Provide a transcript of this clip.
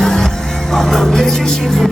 Relationship.